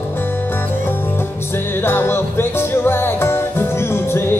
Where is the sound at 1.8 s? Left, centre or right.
Left.